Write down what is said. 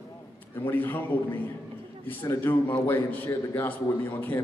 And when he humbled me, he sent a dude my way and shared the gospel with me on campus.